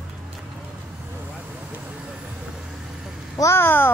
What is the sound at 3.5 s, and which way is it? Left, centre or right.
Speech, left.